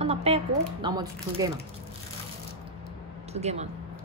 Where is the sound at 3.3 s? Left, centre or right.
Right.